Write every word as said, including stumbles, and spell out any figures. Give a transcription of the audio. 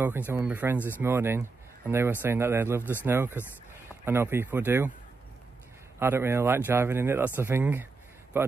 Talking to one of my friends this morning and they were saying that they love the snow, because I know people do. I don't really like driving in it, that's the thing. But